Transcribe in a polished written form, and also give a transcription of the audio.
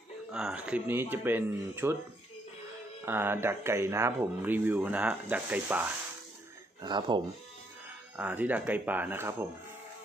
คลิปนี้จะเป็นชุด ดักไก่นะครับผมรีวิวนะฮะดักไก่ป่า นะครับผม ที่ดักไก่ป่านะครับผม